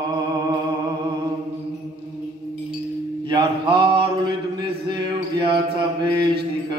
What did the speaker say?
Iar harul lui Dumnezeu, viața veșnică,